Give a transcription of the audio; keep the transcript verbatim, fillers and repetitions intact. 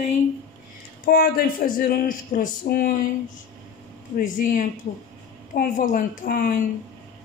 Podem fazer uns corações, por exemplo, para um Valentine.